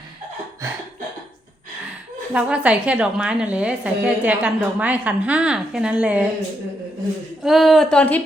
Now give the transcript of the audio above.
เราก็ใส่แค่ดอกไม้นั่นแหละใส่แค่แจกันดอกไม้ขันห้าแค่นั้นแหละ เออเออเออเออ เออ ตอนที่